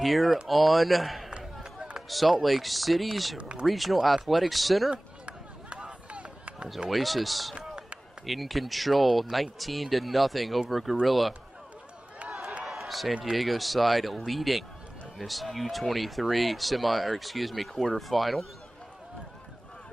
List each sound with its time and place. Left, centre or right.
0.0 s speech: centre
3.3 s speech: right
3.6 s speech: centre
4.9 s run: right
6.9 s speech: centre
7.5 s a sound: right
8.3 s speech: centre
12.3 s a sound: centre
13.2 s speech: centre